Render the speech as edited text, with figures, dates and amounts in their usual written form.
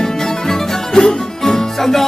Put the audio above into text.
Sau đó.